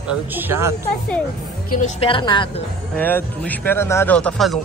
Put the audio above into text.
Chato. Que não espera nada. É, tu não espera nada. Ela tá fazendo.